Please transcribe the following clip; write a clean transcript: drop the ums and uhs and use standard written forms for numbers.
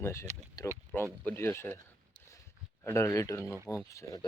છે મિત્રો. પંપ બધ્યો છે, 18 લીટરનો પંપ છે.